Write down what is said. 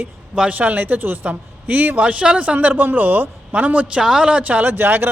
వర్షాలను అయితే చూస్తాం. ఈ వర్షాల సందర్భంలో మనము చాలా చాలా జాగ్రత్త.